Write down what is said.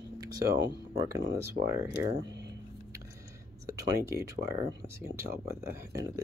So, working on this wire here. It's a 20 gauge wire, as you can tell by the end of the